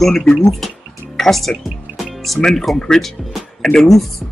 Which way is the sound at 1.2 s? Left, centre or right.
Centre.